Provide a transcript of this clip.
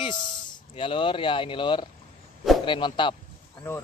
Ya lur, ya ini lur. Keren, mantap.